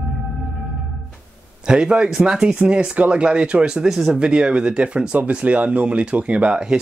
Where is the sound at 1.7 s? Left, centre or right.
Centre.